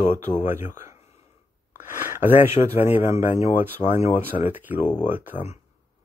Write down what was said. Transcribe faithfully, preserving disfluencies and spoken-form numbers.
Oltó vagyok. Az első ötven évemben nyolcvan-nyolcvanöt kiló voltam.